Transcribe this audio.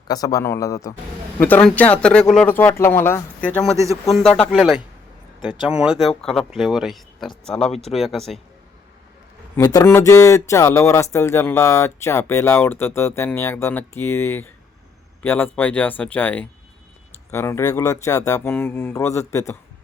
कसा बनवला जातो. मित्रांनो, चहा तर रेग्युलरच वाटला मला, त्याच्यामध्ये जे कुंदा टाकलेला आहे त्याच्यामुळे ते खरा फ्लेवर आहे. तर चला विचारूया कसं आहे. मित्रांनो, जे चहा लवर असतील, ज्यांना चहा प्यायला आवडतं, तर त्यांनी एकदा नक्की प्यायलाच पाहिजे असा चहा आहे, कारण रेग्युलर चहा तर आपण रोजच पितो.